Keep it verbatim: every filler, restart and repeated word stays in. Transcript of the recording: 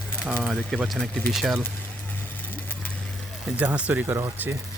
দেখতে পাচ্ছেন একটি বিশাল জাহাজ তৈরি করা হচ্ছে।